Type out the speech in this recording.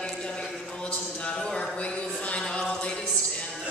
www.thebulletin.org, where you will find all the latest and the